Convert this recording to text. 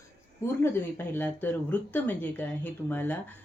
पूर्ण तुम्ही पाहिला तर वृत्त म्हणजे काय हे तुम्हाला.